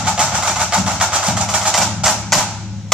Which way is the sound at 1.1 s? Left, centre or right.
Centre.